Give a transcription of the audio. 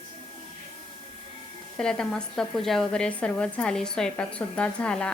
चला आता मस्त पूजा वगैरे सर्व झाली, स्वयंपाकसुद्धा झाला.